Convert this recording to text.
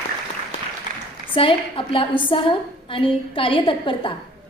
साहेब, आपला उत्साह आणि कार्यतत्परता.